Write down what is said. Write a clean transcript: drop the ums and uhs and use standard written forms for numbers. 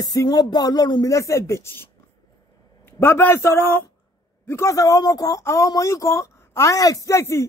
Sí wọ́n bá Ọlọ́run mi lẹ́sẹ̀ gbèjì. Bàbá, ẹ sọ̀rọ̀, because àwọn ọmọ kan, àwọn ọmọ yín kan, I expect.